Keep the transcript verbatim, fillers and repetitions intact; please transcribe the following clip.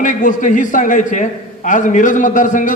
एक गोष्ट हीच सांगायची आहे, आज मिरज मतदारसंघ.